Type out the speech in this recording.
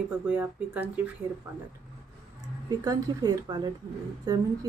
बघूया पिकांची फेरपालट. पिकांची फेरपालट म्हणजे जमिनीची.